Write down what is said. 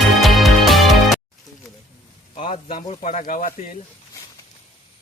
आज जांभूळपाडा गावातील.